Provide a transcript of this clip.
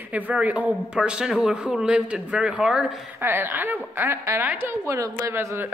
A very old person who lived it very hard, and I don't want to live as